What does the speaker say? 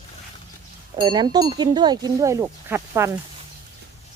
เออแหนมตุ้มกินด้วยกินด้วยลูกขัดฟัน